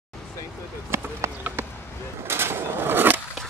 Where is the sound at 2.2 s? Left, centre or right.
Right.